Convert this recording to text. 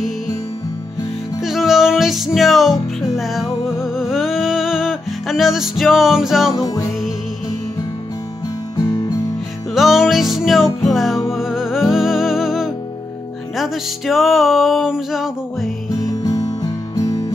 'Cause lonely snow plower, another storm's on the way. Lonely snow plower, another storm's on the way.